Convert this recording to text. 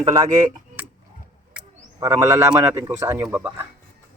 Palagi para malalaman natin kung saan yung baba.